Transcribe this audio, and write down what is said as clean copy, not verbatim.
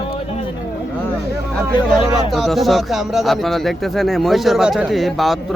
দর্শক আপনারা দেখতেছেন এই মহিষের বাচ্চাটি 72।